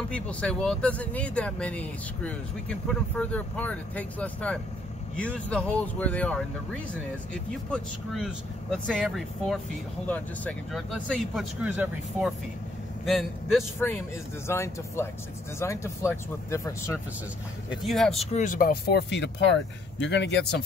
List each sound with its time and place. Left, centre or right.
0.1 s speech: centre
17.8 s speech: centre
18.3 s speech: left